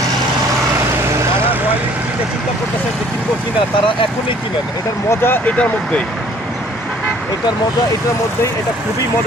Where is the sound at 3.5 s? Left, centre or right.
Left.